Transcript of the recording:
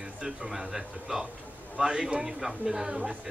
Superman rätt så klart. Varje gång i framtiden då vi ser.